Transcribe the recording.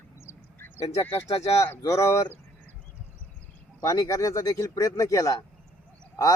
त्यांच्या कष्टाच्या जोरावर पाणी करण्याचा देखील प्रयत्न केला. आज.